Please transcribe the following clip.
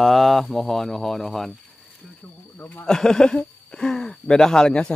Ah, mohon, mohon, mohon. Susu domba. Beda halnya.